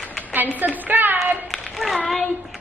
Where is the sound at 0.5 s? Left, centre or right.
Right.